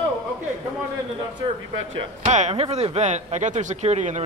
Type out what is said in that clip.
Oh, okay, come on in and observe, you betcha. Hi, I'm here for the event. I got through security and there